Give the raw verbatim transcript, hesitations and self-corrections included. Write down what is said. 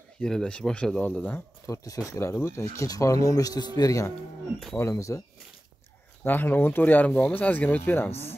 Yelilashni boshladi oldidan. To'rtta so'skalari butun. Ikkinchi qorinda o'n beshta sut bergan molimiz. Narxini o'n to'rt yarim deyapmiz, ozgina o'tib beramiz.